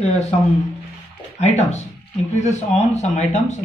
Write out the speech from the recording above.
Some items, increases on some items.